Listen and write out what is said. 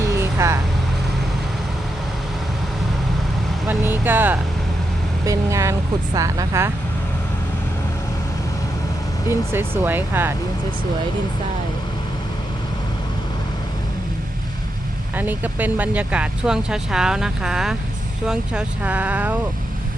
ค่ะ วันนี้ก็ เป็นงานขุดสระนะคะ ดินสวยๆค่ะ ดินสวยๆ ดินทราย อันนี้ก็เป็นบรรยากาศช่วงเช้าๆนะคะ ช่วงเช้าๆ